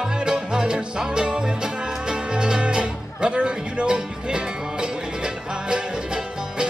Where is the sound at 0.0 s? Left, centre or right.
Centre.